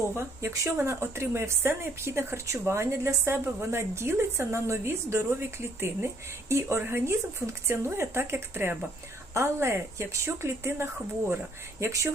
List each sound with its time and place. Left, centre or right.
0.2 s speech: right